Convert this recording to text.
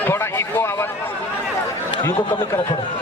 थोडा इको आवाज. इको कमी करा थोडं.